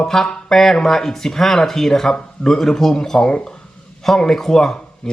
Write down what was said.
พักแป้งมาอีก 15 นาทีนะครับ โดยอุณหภูมิของ ห้องในครัวนี่